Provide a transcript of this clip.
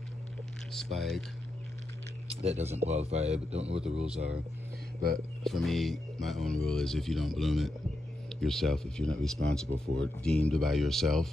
Spike. That doesn't qualify, but don't know what the rules are. But for me, my own rule is if you don't bloom it yourself, if you're not responsible for it, deemed by yourself.